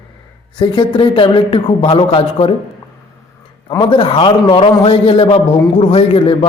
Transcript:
সেই ক্ষেত্রে এই ট্যাবলেটটি খুব ভালো কাজ করে। আমাদের হাড় নরম হয়ে গেলে বা ভঙ্গুর হয়ে গেলে বা